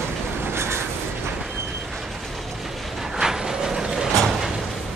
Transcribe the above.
(no speech)